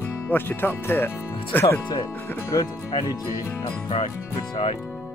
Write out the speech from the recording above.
What's your top tip? Top tip. Good energy at the crag, good site.